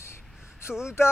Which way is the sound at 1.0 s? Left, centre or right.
Left.